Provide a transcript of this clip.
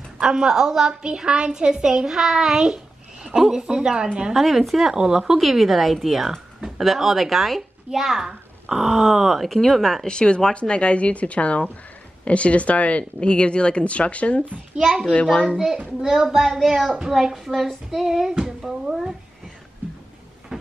I'm Olaf behind her saying hi. And this is Anna. I didn't even see that, Olaf. Who gave you that idea? The guy? Yeah. Oh, can you imagine? She was watching that guy's YouTube channel and she just started, he gives you like instructions? Yeah, he does it little by little, like first this, blah.